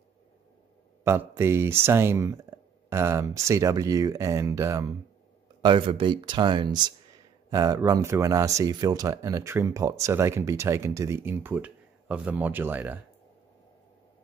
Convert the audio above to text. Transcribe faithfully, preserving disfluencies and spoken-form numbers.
But the same um, C W and um, overbeep tones uh, run through an R C filter and a trim pot, so they can be taken to the input of the modulator.